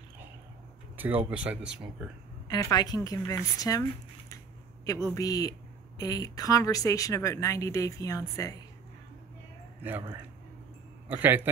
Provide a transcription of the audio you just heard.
To go beside the smoker. And if I can convince him, it will be a conversation about 90 Day Fiancé. Never. Okay, thank.